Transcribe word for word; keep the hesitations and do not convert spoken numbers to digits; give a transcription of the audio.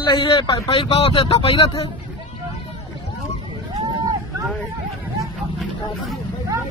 रही है, पैर पावत है तो पैरत है।